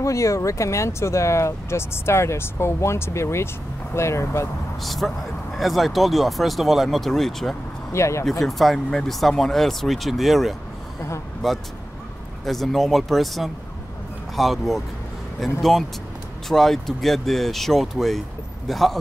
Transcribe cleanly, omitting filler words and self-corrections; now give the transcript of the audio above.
Would you recommend to the just starters who want to be rich later? But as I told you, first of all, I'm not a rich. Eh? Yeah. You can find maybe someone else rich in the area. But as a normal person, hard work. And don't try to get the short way. The